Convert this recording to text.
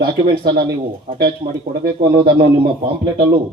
ಡಾಕ್ಯುಮೆಂಟ್ಸನ್ನು ನೀವು ಅಟ್ಯಾಚ್ ಮಾಡಿ ಕೊಡಬೇಕು ಅನ್ನೋದನ್ನು ನಿಮ್ಮ ಪಾಂಪ್ಲೆಟಲ್ಲೂ.